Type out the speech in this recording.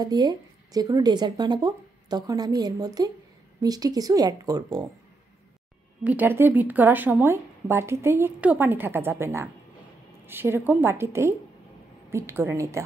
দিয়ে যে কোনো ডেজার্ট বানাবো তখন আমি এর মধ্যে মিষ্টি কিছু অ্যাড করব। বিটার দিয়ে বিট করার সময় বাটিতেই একটুও পানি থাকা যাবে না, সেরকম বাটিতেই বিট করে নিতে।